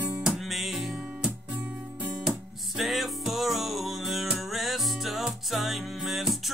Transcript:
and me. Stay for all the rest of time. It's true.